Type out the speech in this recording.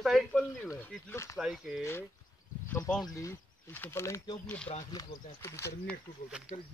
Simple leaf है। It looks like a compound leaf, simple नहीं, क्योंकि ये ब्रांचलेट बोलते हैं इसको, डिटर्मिनेट फ्रूट बोलते हैं।